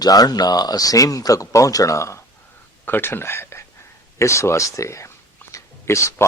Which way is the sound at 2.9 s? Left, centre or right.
Left.